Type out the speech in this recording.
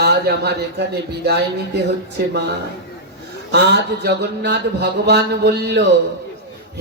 আজ আমার এখানে বিদায় নিতে হচ্ছে মা। আজ জগন্নাথ ভগবান বলল,